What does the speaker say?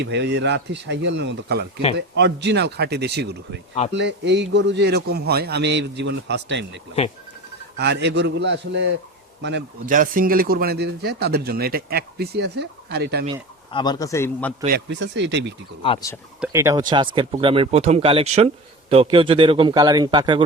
ভাই, ওই যে রাথি শাহিওয়ালের মতো কালার, কিন্তু অরিজিনাল খাঁটি দেশি গরু হয়। আসলে এই গরু যে এরকম হয় আমি এই জীবনে ফার্স্ট টাইম দেখলাম। আর এই গরুগুলো আসলে মানে যারা সিঙ্গেলি কোরবানি দিতে চায় তাদের জন্য এটা এক পিসই আছে, আর এটা আমি আমার কাছে এই মাত্র এক পিস আছে, এটাই বিক্রি করবো। আচ্ছা, তো এটা হচ্ছে আজকের প্রোগ্রামের প্রথম কালেকশন। তো কেউ যদি এরকম কালারিং পাকড়া গরু